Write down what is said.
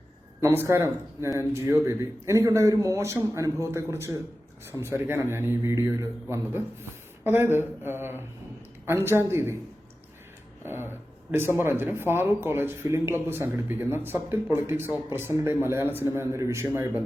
നമസ്കാരം, ഞാൻ ജിയോ ബേബി. എനിക്കുണ്ടായ ഒരു മോശം അനുഭവത്തെക്കുറിച്ച് സംസാരിക്കാനാണ് ഞാൻ ഈ വീഡിയോയിൽ വന്നത്. അതായത് 5-ാം തീയതി December 5-ന് Farooq college film club സംഘടിപ്പിക്കുന്ന "Subtle Politics of Present Day Malayalam Cinema" എന്നൊരു വിഷയവുമായി.